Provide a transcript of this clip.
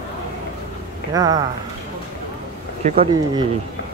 야, 길거리.